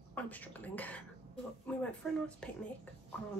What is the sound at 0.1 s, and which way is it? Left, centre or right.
A woman's voice, centre.